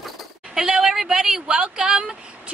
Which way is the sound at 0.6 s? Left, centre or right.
Centre.